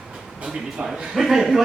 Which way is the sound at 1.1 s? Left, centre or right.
Centre.